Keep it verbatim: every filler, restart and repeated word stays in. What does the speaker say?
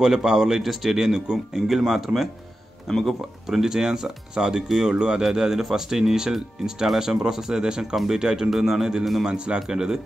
പോലെ power light സ്റ്റഡിയായി നിൽക്കും. എങ്കിൽ മാത്രമേ നമുക്ക് പ്രിൻറ്റ് ചെയ്യാൻ സാധിക്കുകയുള്ളൂ. അതായത് അതിന്റെ first initial installation process ഏകദേശം കംപ്ലീറ്റ് ആയിട്ടുണ്ട് എന്നാണ് ഇതിൽ നിന്ന് മനസ്സിലാക്കേണ്ടത്.